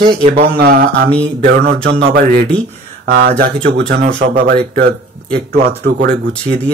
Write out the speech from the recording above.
এবং আমি বেরোনোর জন্য আবার রেডি। যা কিছু গুছানোর সব আবার একটু একটু আধটু করে গুছিয়ে দিয়ে।